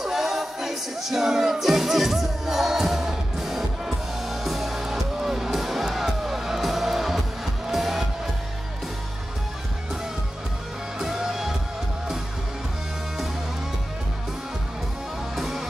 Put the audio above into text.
Well, face it, you're addicted to love.